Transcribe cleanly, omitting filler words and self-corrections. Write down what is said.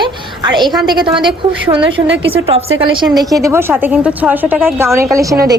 আর এখান থেকে তোমাদের খুব সুন্দর সুন্দর কিছু টপসের কালেকশন দেখিয়ে দেবো, সাথে কিন্তু 600 টাকায় গাউনের কালেকশনও।